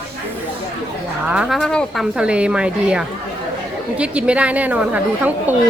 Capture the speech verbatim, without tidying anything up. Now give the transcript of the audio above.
ว้าวตำทะเล my dear คุณคิดกินไม่ได้แน่นอนค่ะ ดูทั้งปู